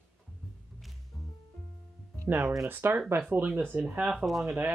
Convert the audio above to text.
Now we're going to start by folding this in half along a